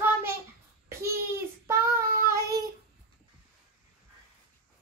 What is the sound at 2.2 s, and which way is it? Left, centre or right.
Speech, centre.